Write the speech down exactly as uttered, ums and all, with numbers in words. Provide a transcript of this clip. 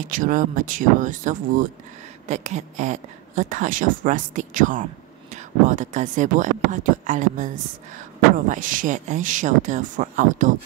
Natural materials of wood that can add a touch of rustic charm, while the gazebo and patio elements provide shade and shelter for outdoor.